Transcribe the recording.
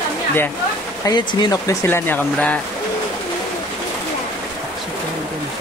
De. Ayo chingni nokde sila ine aganbra.